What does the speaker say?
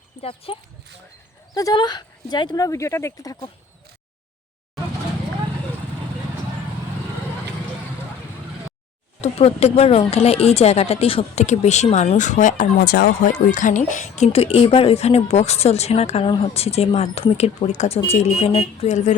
যাচ্ছে। তো চলো যাই, তোমরা ভিডিওটা দেখতে থাকো। তো প্রত্যেকবার রং খেলায় এই জায়গাটাতেই সবথেকে বেশি মানুষ হয় আর মজাও হয় ওইখানে। কিন্তু এইবার ওইখানে বক্স চলছে না, কারণ হচ্ছে যে মাধ্যমিকের পরীক্ষা চলছে, 11 আর 12-এর।